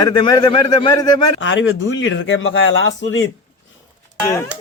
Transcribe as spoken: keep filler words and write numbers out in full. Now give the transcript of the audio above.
মেরে দে মেরে দে মেরে দে মেরে দে মেরে। আরে বে দুই লিটার কেমন খায় লাস্ট।